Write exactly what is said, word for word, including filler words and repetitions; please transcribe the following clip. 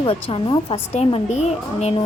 వచ్చాను. First time అండి నేను.